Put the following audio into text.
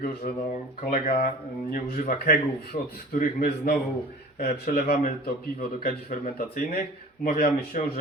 Że no, kolega nie używa kegów, od których my znowu przelewamy to piwo do kadzi fermentacyjnych. Umawiamy się, że